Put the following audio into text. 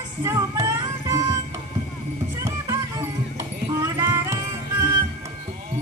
Sumedang. Sini balik. Udah.